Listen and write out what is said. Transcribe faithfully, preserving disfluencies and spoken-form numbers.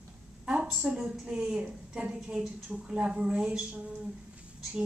Absolutely dedicated to collaboration, team.